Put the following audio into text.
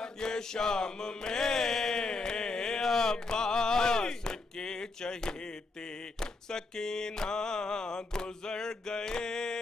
ये शाम में अब्बास के चहेते सकीना गुजर गए।